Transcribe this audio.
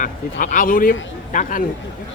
ที่ท็อปเอาลูกนี้กักกัน